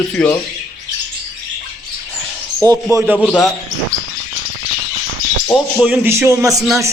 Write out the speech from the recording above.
Ötüyor. Old Boy da burada. Old Boy'un dişi olmasından.